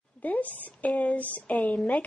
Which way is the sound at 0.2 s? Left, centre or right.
Left.